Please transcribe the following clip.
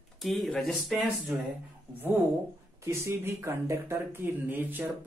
कि रेजिस्टेंस जो है वो किसी भी कंडक्टर की नेचर।